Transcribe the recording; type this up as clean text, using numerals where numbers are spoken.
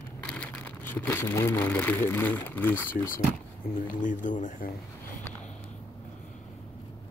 Should put some worm on, but they're hitting these two, so I'm going to leave the one I have.